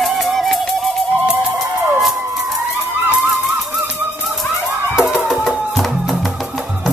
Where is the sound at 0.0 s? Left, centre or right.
Centre.